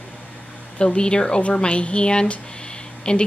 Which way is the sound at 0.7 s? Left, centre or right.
Left.